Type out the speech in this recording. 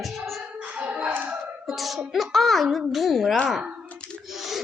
Это что? Ну, ай, ну дура.